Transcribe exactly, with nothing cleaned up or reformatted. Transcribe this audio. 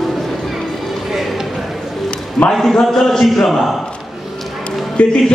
माइतीघर चलचित्रमा। त्यतिखेर।